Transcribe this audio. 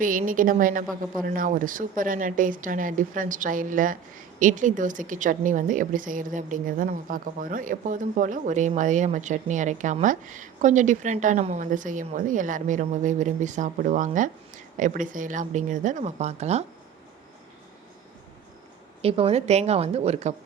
இன்றைக்கி நம்ம என்ன பார்க்க போகிறோம்னா, ஒரு சூப்பரான டேஸ்ட்டான டிஃப்ரெண்ட் ஸ்டைலில் இட்லி தோசைக்கு சட்னி வந்து எப்படி செய்கிறது அப்படிங்கிறத நம்ம பார்க்க போகிறோம். எப்போதும் போல் ஒரே மாதிரி நம்ம சட்னி அரைக்காமல் கொஞ்சம் டிஃப்ரெண்ட்டாக நம்ம வந்து செய்யும் போது எல்லாருமே ரொம்பவே விரும்பி சாப்பிடுவாங்க. எப்படி செய்யலாம் அப்படிங்கிறத நம்ம பார்க்கலாம். இப்போ வந்து தேங்காய் வந்து ஒரு கப்.